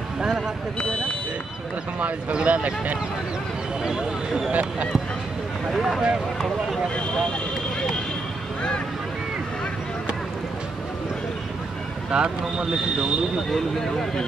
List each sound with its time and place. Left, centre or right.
0.7 s speech: left
2.0 s speech: right
4.5 s speech: right
5.7 s speech: centre
12.1 s speech: right
13.5 s speech: centre